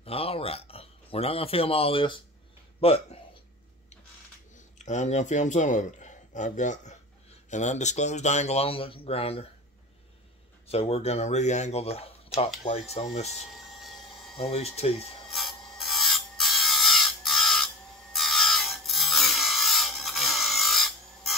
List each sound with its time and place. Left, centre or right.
0.0 s speech: left
4.6 s speech: left
10.7 s speech: left
13.6 s a sound: centre
14.4 s speech: left
15.3 s rub: centre